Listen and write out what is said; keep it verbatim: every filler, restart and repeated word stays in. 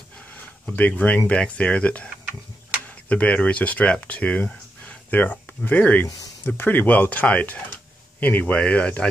A big ring back there that the batteries are strapped to. They're very, they're pretty well tight anyway. I, I